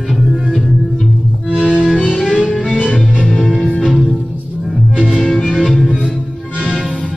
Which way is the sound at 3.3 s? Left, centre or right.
Centre.